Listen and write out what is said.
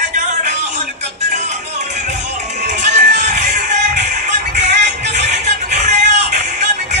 जाना हर कतरा बोल रहा।